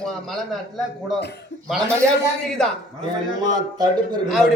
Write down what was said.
மலை நாட்டுல குடம் மலை மலையா குடிஞ்சுக்குதான். அம்மா தடுப்பு இருக்கு. அப்படி.